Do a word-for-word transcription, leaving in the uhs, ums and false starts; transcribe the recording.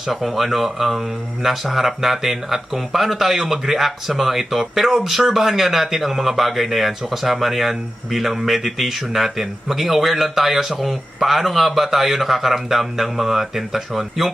Sa kung ano ang nasa harap natin at kung paano tayo mag-react sa mga ito. Pero obserbahan nga natin ang mga bagay na yan. So kasama na yan bilang meditation natin. Maging aware lang tayo sa kung paano nga ba tayo nakakaramdam ng mga tentasyon. Yung